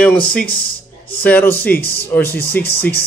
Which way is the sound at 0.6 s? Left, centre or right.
Left.